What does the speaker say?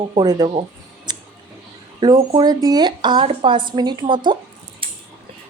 করে দেবো। লো করে দিয়ে আর 5 মিনিট মতো।